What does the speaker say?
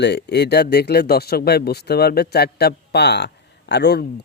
এটা দেখলে দর্শক ভাই বুঝতে পারবে চারটা পা আর ওর।